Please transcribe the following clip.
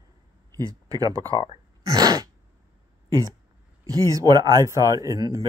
He's picking up a car. He's what I thought in the